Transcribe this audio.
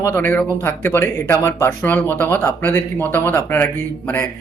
অনেক রকম থাকতে পারে, এটা আমার পার্সোনাল মতামত। আপনাদের কি মতামত? আপনারা কি মানে